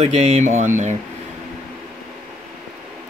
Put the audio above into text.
The game on there.